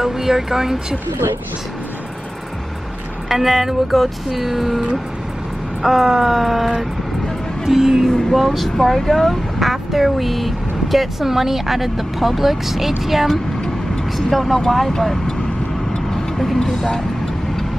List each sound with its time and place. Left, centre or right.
0.0 s speech: centre
3.3 s speech: centre
3.9 s speech: centre
6.0 s speech: centre
6.3 s speech: centre
8.1 s speech: centre
9.6 s speech: centre
14.1 s speech: centre
16.5 s vehicle: centre